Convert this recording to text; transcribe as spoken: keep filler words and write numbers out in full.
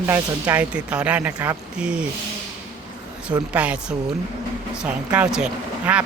ใดสนใจติดต่อได้นะครับที่ ศูนย์ แปด ศูนย์ สอง เก้า เจ็ด ห้า